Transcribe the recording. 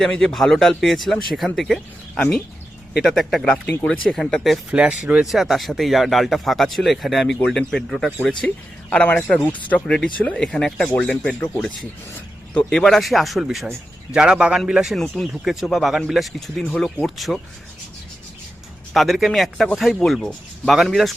আমি যে ভালো ডাল পেয়েছিলাম সেখান থেকে আমি এটাতে একটা গ্রাফটিং করেছি। এখানটাতে ফ্ল্যাশ রয়েছে আর তার সাথে এই ডালটা ফাঁকা ছিল, এখানে আমি গোল্ডেন পেড্রোটা করেছি। আর আমার একটা root stock ready ছিল, এখানে একটা গোল্ডেন পেড্রো করেছি। তো এবার আসি আসল বিষয়। যারা বাগান বিলাসে নতুন ঢুকেছো বা বাগান বিলাস কিছুদিন হলো করছো, তাদেরকে আমি একটা কথাই বলবো, বাগান বিলাস।